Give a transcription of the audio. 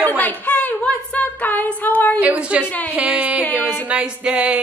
Like, hey, what's up, guys? How are you? It was just Pig. It was a nice day.